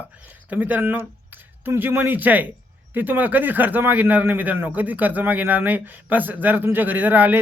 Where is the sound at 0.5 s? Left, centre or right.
Right.